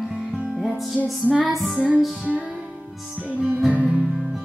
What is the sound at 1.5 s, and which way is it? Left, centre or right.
Music, centre.